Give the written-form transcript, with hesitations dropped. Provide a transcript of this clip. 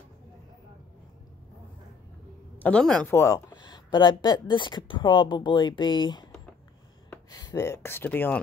Aluminum foil. But I bet this could probably be fixed, to be honest.